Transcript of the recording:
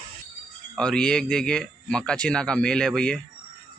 और ये एक देखिए मक्का चीना का मेल है भैया।